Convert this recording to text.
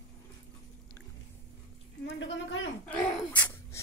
मंटू को मैं खा लूं।